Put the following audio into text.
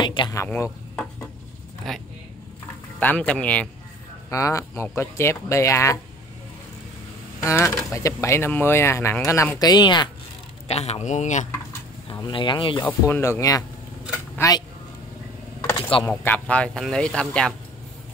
Cái họng luôn. Đấy. 800 ngàn. Đó, một cái chép BA. Đó, 750 nha, nặng có 5 kg nha. Cả họng luôn nha. Họng này gắn vô vỏ full được nha. Đấy. Chỉ còn một cặp thôi, thanh lý 800.